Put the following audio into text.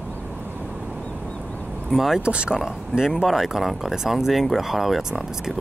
毎年かな、年払いかなんかで3000円ぐらい払うやつなんですけど。